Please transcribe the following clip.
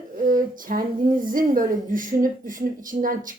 Kendinizin böyle düşünüp düşünüp içinden.